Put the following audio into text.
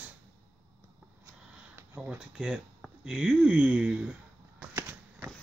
I want to get... Ooh.